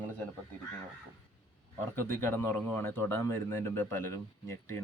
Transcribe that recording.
ചിലപ്പോൾ തിരിഞ്ഞു നോക്കും. ഉറക്കത്തിൽ കിടന്നുറങ്ങുവാണെങ്കിൽ തൊടാൻ വരുന്നതിന് മുമ്പേ പലരും ഞെട്ടി.